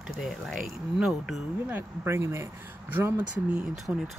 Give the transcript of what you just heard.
After that, like, no, dude, you're not bringing that drama to me in 2020.